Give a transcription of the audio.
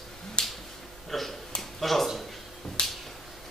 Хорошо. Пожалуйста.